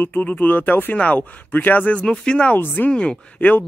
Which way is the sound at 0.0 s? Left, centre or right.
Left.